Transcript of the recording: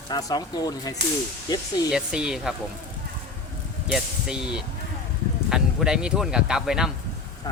ถ้าสองตัวนี่ให้ซื้อ74 74ครับผม74คันผู้ใดมีทุนก็กลับไว้นำ